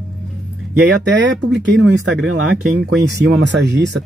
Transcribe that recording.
E aí até publiquei no meu Instagram lá quem conhecia uma massagista.